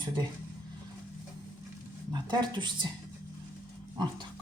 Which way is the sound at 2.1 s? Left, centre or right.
Centre.